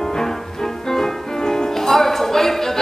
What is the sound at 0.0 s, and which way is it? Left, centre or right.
Music, centre.